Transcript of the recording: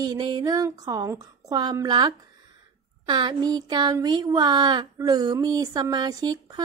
ในเรื่องของความรัก อาจมีการวิวาห์หรือมีสมาชิกเพิ